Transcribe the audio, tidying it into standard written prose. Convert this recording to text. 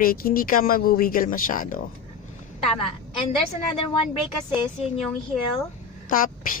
Brake, hindi ka mag-wiggle masyado. Tama. And there's another one brake assist, yun yung heel. Tap.